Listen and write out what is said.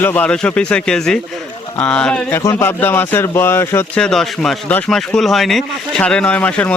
1200 পিসে কেজি। আর এখন পাবদা মাছের বয়স হচ্ছে 10 মাস, 10 মাস ফুল হয়নি, 9.5 মাসের।